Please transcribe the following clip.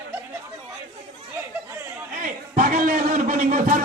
పగలలేదు అనుకోని ఇంకోసారి.